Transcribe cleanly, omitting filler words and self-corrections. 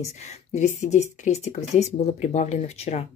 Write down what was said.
210 крестиков здесь было прибавлено вчера.